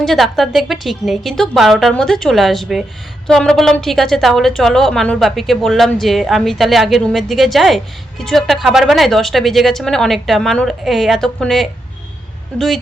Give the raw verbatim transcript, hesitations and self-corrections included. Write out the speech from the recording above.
যে ডাক্তার দেখবে ঠিক নেই, কিন্তু বারোটার মধ্যে চলে আসবে। তো আমরা বললাম ঠিক আছে তাহলে চলো। মানুর বাপিকে বললাম যে আমি তাহলে আগে রুমের দিকে যাই, কিছু একটা খাবার বানাই, দশটা বেজে গেছে মানে অনেকটা। মানুর এতক্ষণে দুই।